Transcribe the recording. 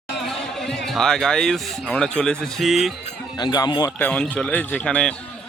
hi guys, আমরা চলে এসেছি গ্রাম্য একটা অঞ্চলে, যেখানে